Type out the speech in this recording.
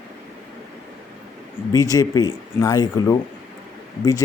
BJP నాయకులు.